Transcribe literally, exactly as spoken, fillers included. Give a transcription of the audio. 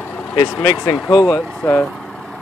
It's mixing coolant, so.